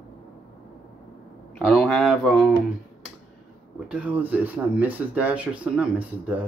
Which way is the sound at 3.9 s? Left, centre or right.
Centre.